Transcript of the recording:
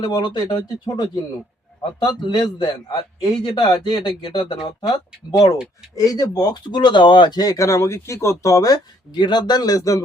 বলতো এটা হচ্ছে ছোট চিহ্ন, অর্থাৎ লেস দেন, আর এই যেটা আছে এটা গ্রেটার দেন, অর্থাৎ বড়। এই যে বক্সগুলো দেওয়া আছে, এখানে আমাকে কি করতে হবে? Greater than, less than.